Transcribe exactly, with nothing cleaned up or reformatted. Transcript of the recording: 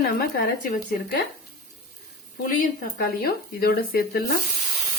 நம்ம கரைச்சி வச்சிருக்க புளியும் தக்காளியும் இதோட சேர்த்துடலாம்.